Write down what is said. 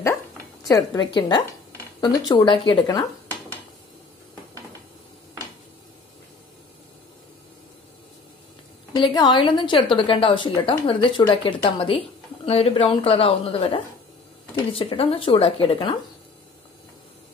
ചേർത്ത് വെക്കണ്ട, ഒന്ന് ചൂടാക്കി എടുക്കണം. ഇതിലേക്ക് ഓയിലൊന്നും ചേർത്ത് കൊടുക്കേണ്ട ആവശ്യമില്ല കേട്ടോ, വെറുതെ ചൂടാക്കി എടുത്താൽ മതി. ഒരു ബ്രൗൺ കളർ ആവുന്നത് വരെ തിരിച്ചിട്ടിട്ട് ഒന്ന് ചൂടാക്കി എടുക്കണം.